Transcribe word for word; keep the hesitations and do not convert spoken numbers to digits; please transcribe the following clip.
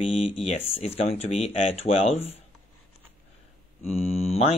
Be, yes, it's going to be uh, twelve minus.